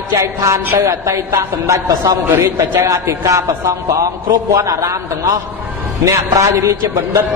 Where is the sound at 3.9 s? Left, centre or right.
Right.